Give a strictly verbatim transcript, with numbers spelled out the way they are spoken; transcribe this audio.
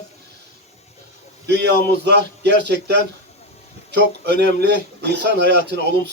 Dünyamızda gerçekten çok önemli, insan hayatını olumsuz